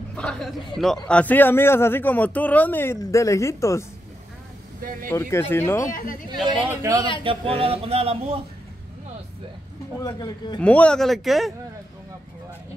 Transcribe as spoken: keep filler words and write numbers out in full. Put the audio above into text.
No, así, amigas, así como tú, Romy, de lejitos. Porque si no. ¿Qué apodo, qué, qué apodo le van a poner a la muda? No sé. Muda que le quede. ¿Muda que le qué? No le pongo apodo.